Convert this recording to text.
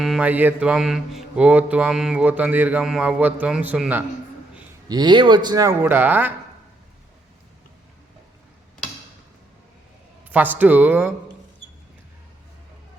అయ్యత్వం, ఓత్వం, ఓత్వం దీర్ఘం, అవ్వత్వం, సున్నా. ఏ వచ్చినా కూడా ఫస్ట్.